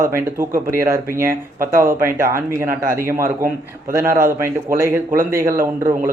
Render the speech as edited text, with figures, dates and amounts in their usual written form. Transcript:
Point தூக்க பிரியராக இருப்பீங்க. 10வது பாயிண்ட் ஆன்மீக நாட்டம் அதிகமாக இருக்கும். 16வது பாயிண்ட் குழந்தைகளில் ஒன்று உங்களுக்கு.